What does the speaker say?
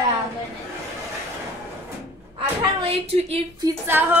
I can't wait to eat pizza.